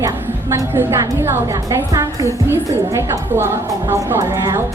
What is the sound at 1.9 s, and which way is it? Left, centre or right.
Speech, right.